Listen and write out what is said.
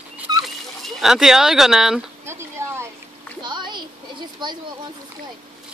Inte i ögonen. Not in the eyes. Sorry, it just bites what wants to spray.